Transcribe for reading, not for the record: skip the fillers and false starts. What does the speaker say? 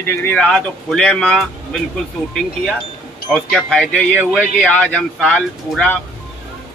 Degree रहा तो खुले में बिल्कुल शूटिंग किया और उसके फायदे ये हुए कि आज हम साल पूरा।